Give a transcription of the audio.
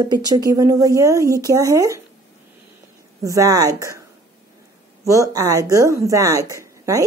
The picture given over here, ये क्या है? Wag. Wag, wag, right?